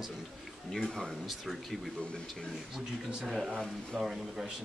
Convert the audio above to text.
New homes through KiwiBuild in 10 years. Would you consider lowering immigration?